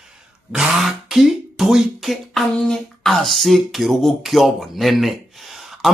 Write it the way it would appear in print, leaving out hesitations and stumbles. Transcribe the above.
Gaki toike ang'e ase ekerogo ki'obonene.